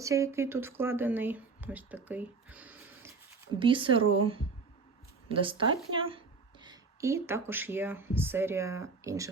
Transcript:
Який тут вкладений, ось такий. Бісеру достатньо. І також є серія інших.